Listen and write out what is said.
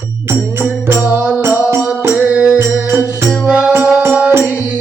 मीठा लागे शिवारी।